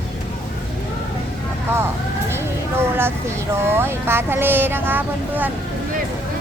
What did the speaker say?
แล้วก็อันนี้โลละ400ปลาทะเลนะคะเพื่อนๆ